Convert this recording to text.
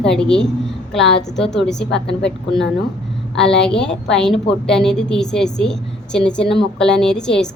కడిగి క్లాత్తో తుడిచి పక్కన పెట్టుకున్నాను. అలాగే పైన పొట్టు అనేది తీసేసి చిన్న చిన్న ముక్కలు అనేది.